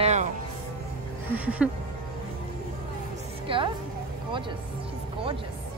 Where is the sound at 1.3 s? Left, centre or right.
Centre.